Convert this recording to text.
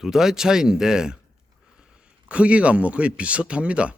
두 달 차이인데 크기가 뭐 거의 비슷합니다.